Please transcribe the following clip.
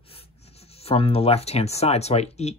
from the left-hand side. So I eat